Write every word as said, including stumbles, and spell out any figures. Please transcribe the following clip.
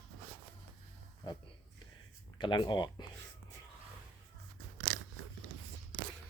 ครับ กำลังออก